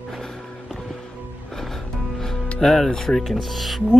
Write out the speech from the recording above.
That is freaking sweet.